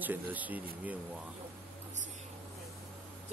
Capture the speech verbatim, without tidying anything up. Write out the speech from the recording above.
浅的溪里面挖。